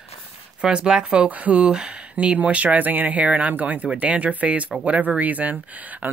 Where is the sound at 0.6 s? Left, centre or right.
Centre.